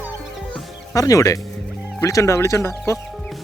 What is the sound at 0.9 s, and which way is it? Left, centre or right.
Speech, left.